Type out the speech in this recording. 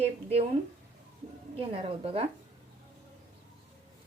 Shape देऊन घेणार आहोत बघा.